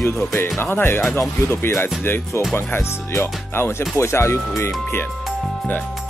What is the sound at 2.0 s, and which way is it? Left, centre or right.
Speech, left.